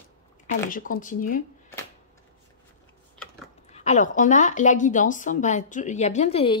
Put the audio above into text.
Allez, je continue. Alors, on a la guidance. Ben, il y a bien des,